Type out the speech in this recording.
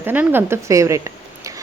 ನನಗಂತೂ ಫೇವ್ರೇಟ್.